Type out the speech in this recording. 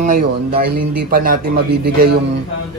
Ngayon, dahil hindi pa natin mabibigay yung